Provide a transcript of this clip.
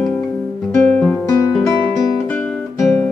(no speech)